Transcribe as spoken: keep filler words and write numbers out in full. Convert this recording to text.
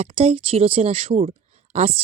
একটাই চিরচেনা সুর আসছে।